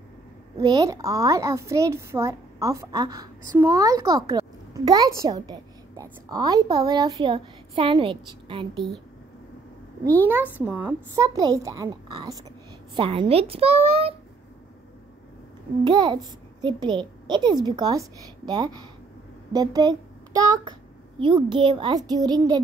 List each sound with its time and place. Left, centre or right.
0.6 s a woman's voice: centre
8.7 s a woman's voice: centre
10.2 s a woman's voice: centre; by 14.1 s right
15.8 s a woman's voice: centre